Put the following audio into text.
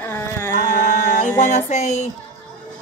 I wanna say.